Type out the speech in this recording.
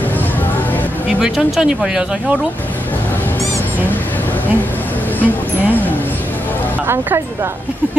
입을 천천히 벌려서 혀로. 안 칼지다.